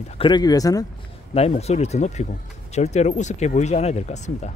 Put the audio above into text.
그러기 위해서는 나의 목소리를 더 높이고 절대로 우습게 보이지 않아야 될 것 같습니다.